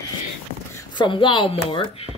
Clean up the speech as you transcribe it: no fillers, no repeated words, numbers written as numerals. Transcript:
From Walmart.